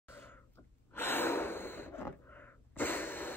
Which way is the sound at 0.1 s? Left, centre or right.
Left.